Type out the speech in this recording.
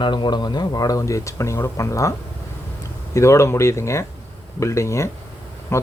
கூட கொஞ்சம் வாடகை கொஞ்சம் ஹெச் பண்ணி கூட பண்ணலாம். இதோடு முடியுதுங்க பில்டிங்கு.